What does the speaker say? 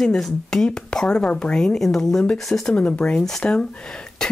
This deep part of our brain in the limbic system and the brainstem.